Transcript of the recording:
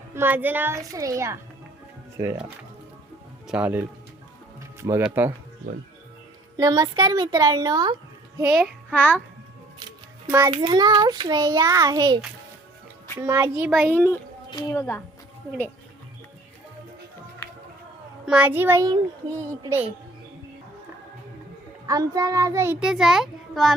माझं नाव श्रेया. श्रेया, चालेल. मग आता बोल. नमस्कार मित्रांनो, माझं नाव श्रेया आहे. माझी बहीण ही बघा इकडे, माझी बहीण ही इकडे. आमचा राजा इथेच आहे तो.